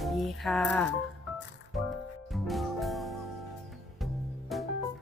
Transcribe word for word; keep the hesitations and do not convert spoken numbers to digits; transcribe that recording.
ดีค่ะ